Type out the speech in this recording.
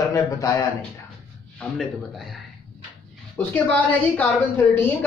ने बताया नहीं था, हमने तो बताया है। उसके बाद है जी कार्बन 13।